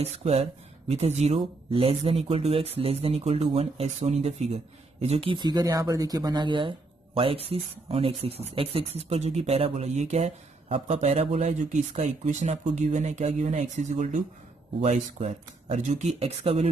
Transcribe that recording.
Square with a 0 less than equal to x less than equal to 1 as shown in the figure. ये जो कि figure यहाँ पर देखिए बना गया है y axis और x axis. X axis पर जो कि पैराबोला, ये क्या है आपका पैराबोला है, जो कि इसका इक्वेशन आपको गिवन है, क्या गिवन है, x is equal to y square, और जो कि x का वैल्यू।